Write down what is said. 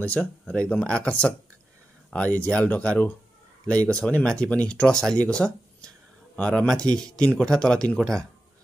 र एकदम आकर्षक यो झ्याल ढोकाहरू लगाइएको छ भने माथि पनि ट्रस हालिएको छ र माथि 3 कोठा तल 3 कोठा।